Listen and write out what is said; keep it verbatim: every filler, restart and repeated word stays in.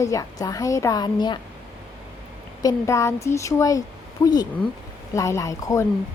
อยากจะให้ร้านเนี้ย เป็นร้านที่ช่วยผู้หญิงหลายๆคน